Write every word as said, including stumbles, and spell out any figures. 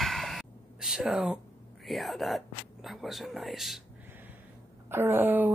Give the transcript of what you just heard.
So, yeah, that, that wasn't nice. I don't know.